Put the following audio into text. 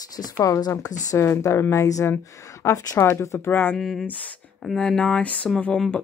As far as I'm concerned, they're amazing. I've tried other brands and they're nice, some of them, but